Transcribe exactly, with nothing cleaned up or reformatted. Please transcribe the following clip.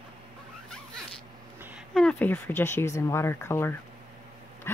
And I figure for just using watercolor.